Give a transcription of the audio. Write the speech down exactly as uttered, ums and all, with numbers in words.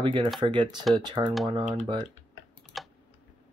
Probably gonna forget to turn one on, but.